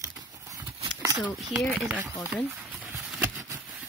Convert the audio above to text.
So here is our cauldron.